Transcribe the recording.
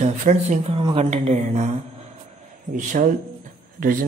Friends, இப்போ நம்ம content என்னென்னா, விஷால்.